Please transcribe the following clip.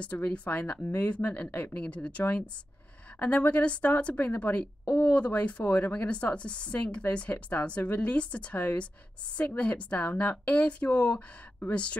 Just to really find that movement and opening into the joints. And then we're going to start to bring the body all the way forward, and we're going to start to sink those hips down. So release the toes, sink the hips down. Now, if you're restricted